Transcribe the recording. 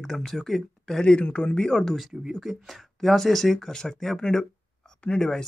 एकदम से। ओके, पहली रिंगटोन भी और दूसरी भी। ओके, तो यहाँ से ऐसे कर सकते हैं अपने डिवाइस।